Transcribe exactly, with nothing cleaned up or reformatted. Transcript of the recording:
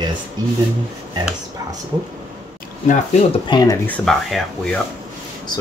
As even as possible. Now I filled the pan at least about halfway up. So